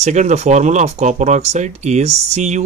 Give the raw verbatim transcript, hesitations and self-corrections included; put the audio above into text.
Second, the formula of copper oxide is C U.